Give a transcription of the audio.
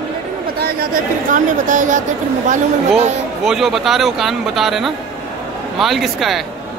में बताया जाता है, फिर कान में बताया जाता है, फिर मोबाइलों में वो जो बता रहे वो कान में बता रहे ना। माल किसका है?